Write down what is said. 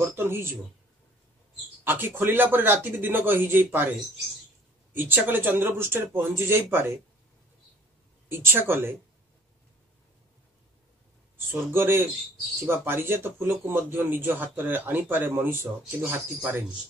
ପରିବର୍ତ୍ତନ ହେଇଯିବ। ଆଖି ଖୋଲିଲା ପରେ ରାତି ବି ଦିନକ ହେଇଯାଇପାରେ। ଇଚ୍ଛା କଲେ ଚନ୍ଦ୍ରପୃଷ୍ଠରେ ପହଞ୍ଚି ଯାଇପାରେ। ଇଚ୍ଛା କଲେ ସ୍ୱର୍ଗରେ ଥିବା ପାରିଜାତ ଫୁଲକୁ ମଧ୍ୟ ନିଜ ହାତରେ ଆଣିପାରେ ମଣିଷ, କିନ୍ତୁ ହାତୀ ପାରେନି।